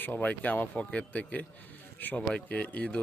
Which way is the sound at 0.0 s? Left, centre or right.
Left.